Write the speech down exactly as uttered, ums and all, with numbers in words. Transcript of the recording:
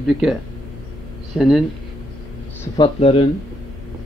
Senin sıfatların.